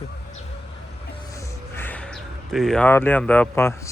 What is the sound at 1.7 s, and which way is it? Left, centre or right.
Speech, centre.